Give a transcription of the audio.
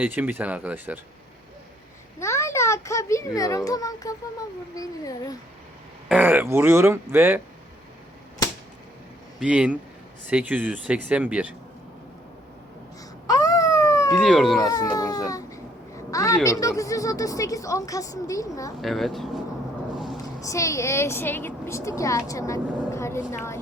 İçin bir tane arkadaşlar. Ne alaka bilmiyorum. Yo. Tamam, kafama vur, bilmiyorum. Vuruyorum ve 1881. Biliyordun aslında bunu sen. Aa, Biliyordun. 1938 10 Kasım değil mi? Evet. Şey gitmiştik ya Çanakkale'nin.